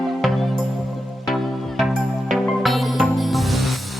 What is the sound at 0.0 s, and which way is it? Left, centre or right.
Music, centre.